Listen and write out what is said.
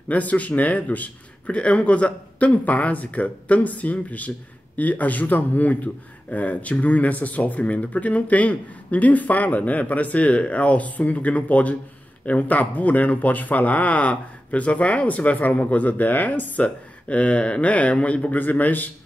Né, seus netos, porque é uma coisa tão básica, tão simples e ajuda muito, diminuir nesse sofrimento, porque não tem, ninguém fala, né? Parece é um assunto que não pode, é um tabu, né? Não pode falar. A pessoa fala: "Ah, você vai falar uma coisa dessa?" É, né? É uma hipocrisia, mas.